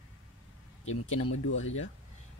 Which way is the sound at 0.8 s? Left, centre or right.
Left.